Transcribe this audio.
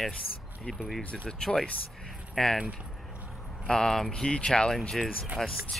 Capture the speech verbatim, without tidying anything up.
He believes is a choice, and um, he challenges us.